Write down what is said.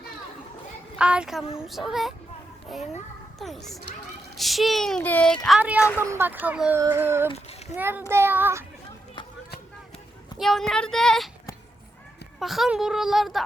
Arkamızda ve evdeyiz. Şimdi arayalım bakalım. Nerede ya? Ya nerede? Bakın buralarda.